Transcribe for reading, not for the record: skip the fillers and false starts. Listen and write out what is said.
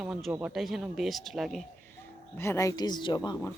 আমার জবাটাই যেন বেস্ট লাগে, ভ্যারাইটিস জবা আমার।